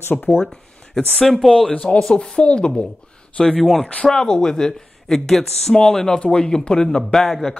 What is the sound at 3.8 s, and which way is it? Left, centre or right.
Speech, left.